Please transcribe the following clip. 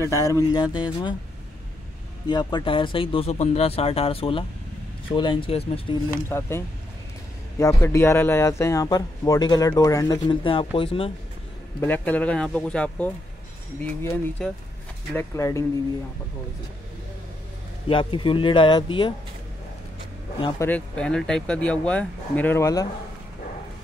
Tyre मिल जाते हैं इसमें। ये आपका टायर सही 215 60 R 16, 16 inch के इसमें स्टील रिम्स आते हैं। ये आपके DRL आ जाते हैं यहाँ पर। Body colour door handles मिलते हैं आपको इसमें। ब्लैक कलर का यहाँ पर कुछ आपको दी हुई है, नीचे ब्लैक क्लाइडिंग दी हुई है यहाँ पर थोड़ी सी। ये आपकी फ्यूल लीड आ जाती है। यहाँ पर एक पैनल टाइप का दिया हुआ है मिरर वाला।